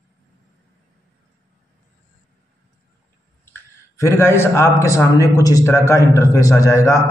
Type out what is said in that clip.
फिर गाइस आपके सामने कुछ इस तरह का इंटरफेस आ जाएगा।